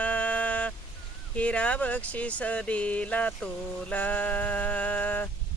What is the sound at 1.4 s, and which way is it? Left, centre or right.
Speech, centre.